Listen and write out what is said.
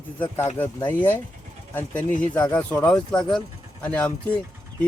तिथं कागद नाही आहे आणि त्यांनी ही जागा सोडावीच लागेल आणि आमची ही.